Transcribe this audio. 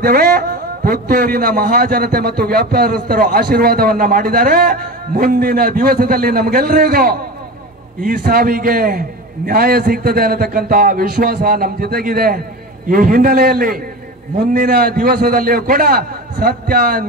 ಪುತ್ತೂರಿನ ಮಹಾಜನತೆ ಮತ್ತು ವ್ಯಾಪಾರಸ್ಥರು ಆಶೀರ್ವಾದವನ್ನ ಮಾಡಿದ್ದಾರೆ. ಮುಂದಿನ ದಿವಸದಲ್ಲಿ ನಮಗೆಲ್ಲರಿಗೂ ಈ ಸಾವಿಗೆ ನ್ಯಾಯ ಸಿಗ್ತದೆ ಅನ್ನತಕ್ಕಂಥ ವಿಶ್ವಾಸ ನಮ್ಮ ಜೊತೆಗಿದೆ. ಈ ಹಿನ್ನೆಲೆಯಲ್ಲಿ ಮುಂದಿನ ದಿವಸದಲ್ಲಿಯೂ ಕೂಡ ಸತ್ಯ.